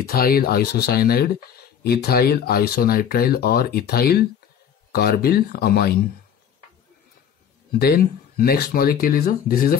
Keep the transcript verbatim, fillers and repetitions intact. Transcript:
Ethyl isocyanide, ethyl isonitrile or ethyl carbyl amine. Then next molecule is a, this is a.